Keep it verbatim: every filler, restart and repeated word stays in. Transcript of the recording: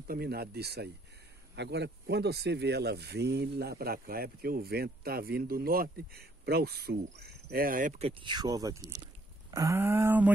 Contaminado disso aí. Agora, quando você vê ela vindo lá para cá, é porque o vento está vindo do norte para o sul. É a época que chove aqui. Ah, uma.